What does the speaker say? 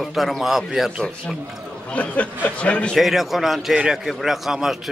Dostlarıma afiyet olsun. Teyrek olan teyreki bırakamaz.